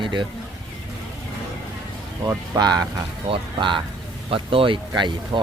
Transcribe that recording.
นี่เด้อ ทอดปลาค่ะ ทอดปลา ปลาต้อยไก่ทอด